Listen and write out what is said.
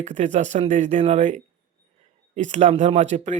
एकतेचा संदेश देणारे इस्लाम धर्माचे.